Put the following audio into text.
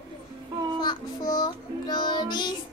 Four glories.